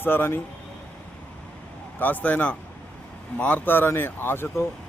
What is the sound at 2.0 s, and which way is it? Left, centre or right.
Speech, centre.